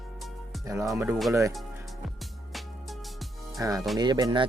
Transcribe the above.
เดี๋ยวเรามาดูกันเลย ตรงนี้จะเป็นหน้า